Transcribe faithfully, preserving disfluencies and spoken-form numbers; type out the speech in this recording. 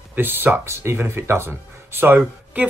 This sucks, even if it doesn't. So give